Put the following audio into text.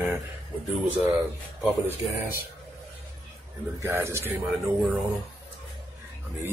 When dude was pumping his gas, and them guys just came out of nowhere on him. I mean,